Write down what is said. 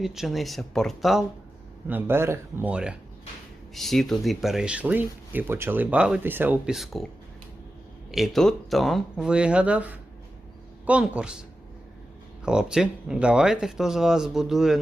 Відчинився портал на берег моря. Всі туди перейшли і почали бавитися у піску. І тут Том вигадав конкурс. Хлопці, давайте хто з вас будує.